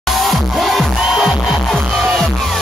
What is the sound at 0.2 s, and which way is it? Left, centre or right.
Music, centre.